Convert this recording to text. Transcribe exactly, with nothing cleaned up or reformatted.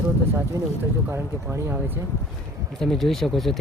તો સાચવીને ઉતરજો, કારણ કે પાણી આવે છે. તમે જોઈ શકો છો.